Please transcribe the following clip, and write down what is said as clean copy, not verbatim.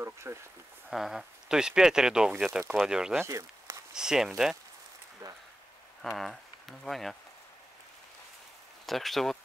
46 штук. Ага. То есть 5 рядов где-то кладешь, да? 7. 7, да? Да. Ага, ну понятно. Так что вот.